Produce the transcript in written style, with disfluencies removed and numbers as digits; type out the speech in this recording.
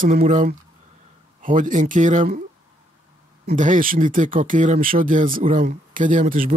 Köszönöm, Uram, hogy én kérem, de helyes indítékkal kérem, és adja ez, Uram, kegyelmet és.